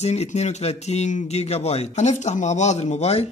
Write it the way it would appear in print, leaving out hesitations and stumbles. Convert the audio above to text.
32 جيجا بايت. هنفتح مع بعض الموبايل.